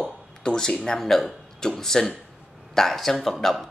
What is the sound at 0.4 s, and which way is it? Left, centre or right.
A man's voice, centre.